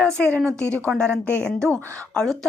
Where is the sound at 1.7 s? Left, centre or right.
Right.